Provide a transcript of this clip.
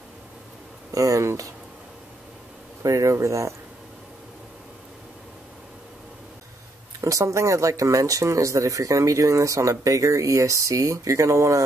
And put it over that. And something I'd like to mention is that if you're going to be doing this on a bigger ESC, you're going to want